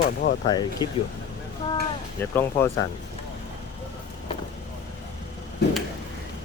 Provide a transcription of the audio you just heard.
พ่อถ่ายคลิปอยู่ พ่อ เดี๋ยวกล้องพ่อสั่น